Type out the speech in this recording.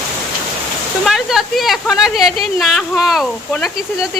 তোমার যদি এখনো রেডি না হও, কোনো কিছু যদি।